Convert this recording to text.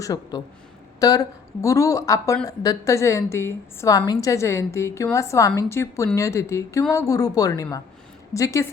शकतो. तर गुरु आपण दत्त जयंती, स्वामींच्या जयंती किंवा स्वामींची पुण्यतिथी किंवा गुरुपौर्णिमा जे की.